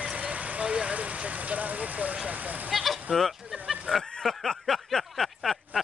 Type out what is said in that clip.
Oh yeah, I didn't check that, but I will Photoshop that.